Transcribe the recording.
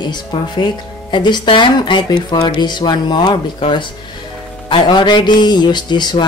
Is perfect. At this time I prefer this one more because I already used this one.